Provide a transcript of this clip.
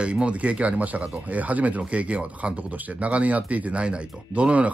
今まで経験ありましたかと、初めての経験はと、監督として長年やっていてないないと。どのような